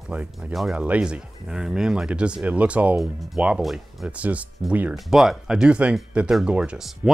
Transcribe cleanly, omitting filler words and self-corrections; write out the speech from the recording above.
Like y'all got lazy, you know what I mean? Like it looks all wobbly. It's just weird. But I do think that they're gorgeous.